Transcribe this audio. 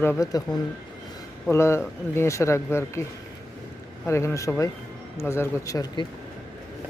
ঘুরাবে তখন ওলা নিয়ে এসে রাখবে আর কি। আর এখানে সবাই বাজার করছে আর কি।